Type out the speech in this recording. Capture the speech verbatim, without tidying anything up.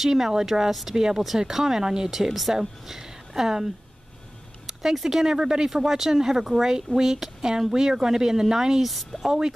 Gmail address to be able to comment on YouTube. So, um, thanks again, everybody, for watching. Have a great week, and we are going to be in the nineties all week.